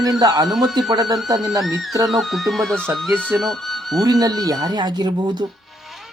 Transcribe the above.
ಅನುಮತಿ ಪಡೆದಂತ ನಿನ್ನ ಮಿತ್ರನೋ, ಕುಟುಂಬದ ಸದಸ್ಯನೋ, ಊರಿನಲ್ಲಿ ಯಾರೇ ಆಗಿರಬಹುದು.